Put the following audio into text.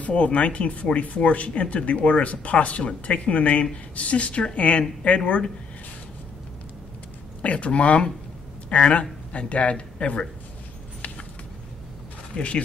Fall of 1944, she entered the order as a postulant, taking the name Sister Ann Edward after Mom, Anna, and Dad, Everett. Here she's